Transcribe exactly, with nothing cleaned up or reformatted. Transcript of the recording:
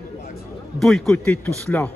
Boycottez tout cela.